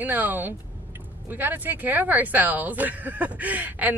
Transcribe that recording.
We got to take care of ourselves. And